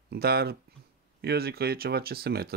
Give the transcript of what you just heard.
Dar eu zic că e ceva ce se merită.